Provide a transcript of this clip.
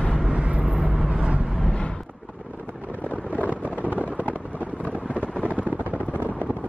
(no speech)